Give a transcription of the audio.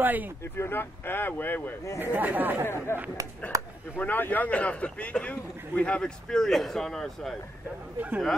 Trying. If you're not, wait, wait. If we're not young enough to beat you, we have experience on our side. Yeah?